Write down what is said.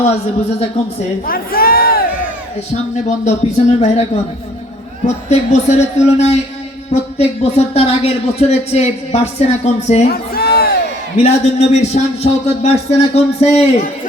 আওয়াজে বোঝা যায় কমছে। সামনে বন্ধ, পিছনের বাইরে কোন? প্রত্যেক বছরের তুলনায় প্রত্যেক বছর তার আগের বছরের চেয়ে বাড়ছে না কমছে? মিলাদুন নবীর শান শওকত বাড়ছে না কমছে?